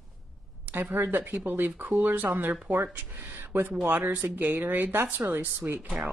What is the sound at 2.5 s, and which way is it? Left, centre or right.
A woman's voice, right.